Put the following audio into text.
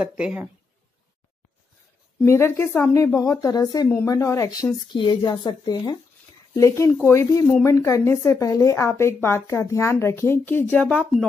सकते हैं। मिरर के सामने बहुत तरह से मूवमेंट और एक्शंस किए जा सकते हैं, लेकिन कोई भी मूवमेंट करने से पहले आप एक बात का ध्यान रखें कि जब आप